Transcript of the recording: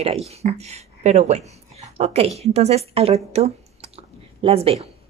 Ahí. Pero bueno, ok, entonces al rato las veo.